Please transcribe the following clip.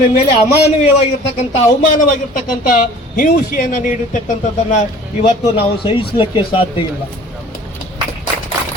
ಮೇಲೆ ಅಮಾನವೀಯವಾಗಿರ್ತಕ್ಕಂಥ, ಅವಮಾನವಾಗಿರ್ತಕ್ಕಂಥ ಹಿಂಸೆಯನ್ನು ನೀಡಿರ್ತಕ್ಕಂಥದ್ದನ್ನು ಇವತ್ತು ನಾವು ಸಹಿಸಲಿಕ್ಕೆ ಸಾಧ್ಯ ಇಲ್ಲ.